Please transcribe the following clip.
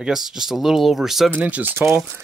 I guess just a little over 7 inches tall.